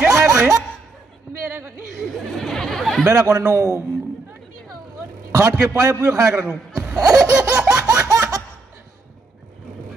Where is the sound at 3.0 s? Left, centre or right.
Right.